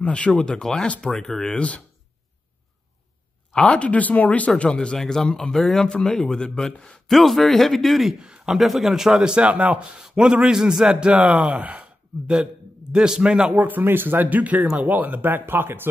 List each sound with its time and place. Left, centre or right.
0.0 s speech: left
0.4 s speech: left
1.1 s speech: centre
1.4 s speech: left
3.6 s speech: left
4.6 s speech: centre
7.1 s speech: centre
8.2 s a man's voice: right
8.5 s a man's voice: centre
9.5 s speech: right
9.9 s a man's voice: centre; by 11.9 s right
12.9 s a man's voice: centre
13.5 s speech: right
13.8 s speech: right